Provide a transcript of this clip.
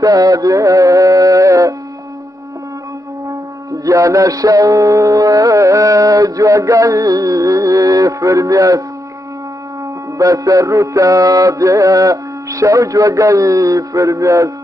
بێ گیانە شەو جۆگەی فرمێسک بەسەر ڕووتا بێ، شەو جۆگەی فرمێسک.